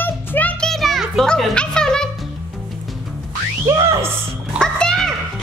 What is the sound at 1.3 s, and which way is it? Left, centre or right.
Speech, centre.